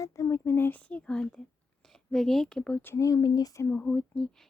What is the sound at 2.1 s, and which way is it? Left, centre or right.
Speech, centre.